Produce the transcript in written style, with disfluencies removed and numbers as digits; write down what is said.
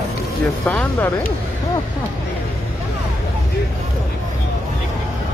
Y estándar, ¿eh?